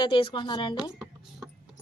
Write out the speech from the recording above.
తీసుకుంటున్నానండి.